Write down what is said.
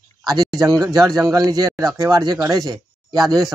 આજે જળ જંગલની જે રખેવાળ જે કરે છે એ આજે.